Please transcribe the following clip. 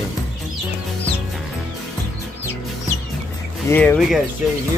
Yeah, we gotta save you.